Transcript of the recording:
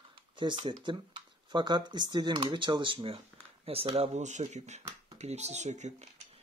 Test ettim. Fakat istediğim gibi çalışmıyor. Mesela bunu söküp, Philips'i söküp.